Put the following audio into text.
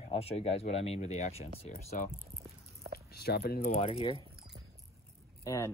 I'll show you guys what I mean with the actions here. So just drop it into the water here. And